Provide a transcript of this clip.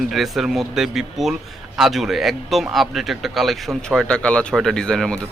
ড্রেসের মধ্যে বিপুল আজুরে একদম আপডেট একটা কালেকশন, 6টা কালার 6টা ডিজাইনের মধ্যে।